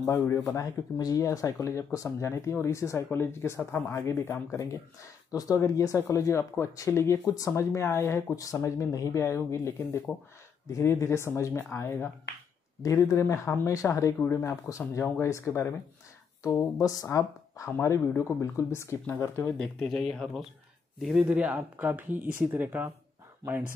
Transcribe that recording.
Video बना है क्योंकि मुझे ये साइकोलॉजी आपको समझानी थी और इसी साइकोलॉजी के साथ हम आगे भी काम करेंगे। दोस्तों अगर ये साइकोलॉजी आपको अच्छी लगी है, कुछ समझ में आया है, कुछ समझ में नहीं भी आई होगी, लेकिन देखो धीरे धीरे समझ में आएगा। धीरे धीरे मैं हमेशा हर एक वीडियो में आपको समझाऊंगा इसके बारे में। तो बस आप हमारे वीडियो को बिल्कुल भी स्किप ना करते हुए देखते जाइए हर रोज़। धीरे धीरे आपका भी इसी तरह का माइंड।